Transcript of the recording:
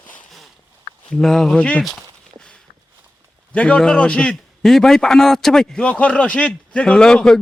আল্লাহু আকবার। জেগে ওঠো রশিদ। এই ভাই পানা যাচ্ছে ভাই। জোখর রশিদ, জেগে আল্লাহু।